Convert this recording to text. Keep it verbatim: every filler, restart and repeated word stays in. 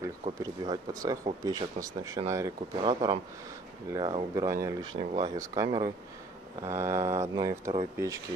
Легко передвигать по цеху. Печь оснащена рекуператором для убирания лишней влаги с камеры одной и второй печки.